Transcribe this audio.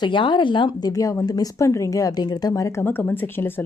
So யாரெல்லாம் திவ்யா வந்து miss பண்றீங்க அப்படிங்கிறத மறக்காம கமெண்ட் செக்ஷன்ல சொல்லுங்க.